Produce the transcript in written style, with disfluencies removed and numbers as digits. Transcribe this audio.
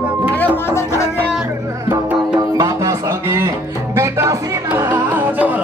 अरे मांदर कहाँ गया यार? बापा संगे बेटा सीना।